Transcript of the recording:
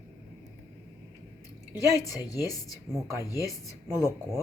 Яйця есть, мука есть, молоко.